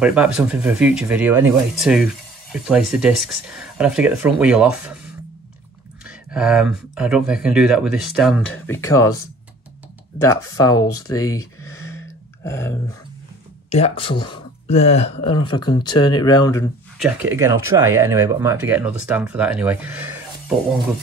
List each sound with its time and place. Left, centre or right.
0.0 s speech: centre
10.2 s speech: centre
10.9 s speech: left
11.1 s a sound: centre
12.4 s speech: centre
17.0 s speech: centre